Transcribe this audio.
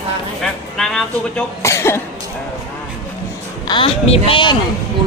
แบบนางงามตู้กระจก อ่ะ มีแป้ง